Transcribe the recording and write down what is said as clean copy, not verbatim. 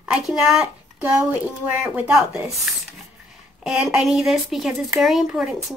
I cannot go anywhere without this. And I need this because it's very important to